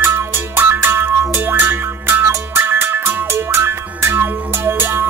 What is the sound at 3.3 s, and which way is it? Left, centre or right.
Music, right.